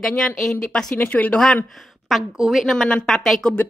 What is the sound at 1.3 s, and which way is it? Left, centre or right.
Speech, centre.